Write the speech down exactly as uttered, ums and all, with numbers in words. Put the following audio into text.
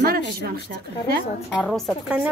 ما راه عجبان. الروسات. قنا.